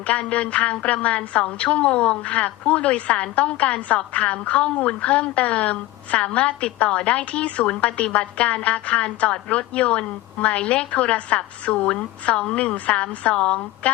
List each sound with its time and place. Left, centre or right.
0.1 s a woman's voice: left